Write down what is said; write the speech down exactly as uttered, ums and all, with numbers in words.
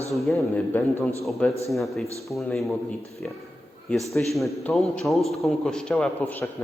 Będąc obecni na tej wspólnej modlitwie. Jesteśmy tą cząstką Kościoła powszechnego.